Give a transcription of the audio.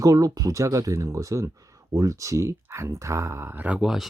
이걸로 부자가 되는 것은 옳지 않다라고 하신.